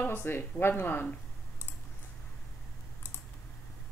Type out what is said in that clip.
One line.